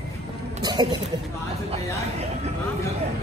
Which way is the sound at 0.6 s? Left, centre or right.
Centre.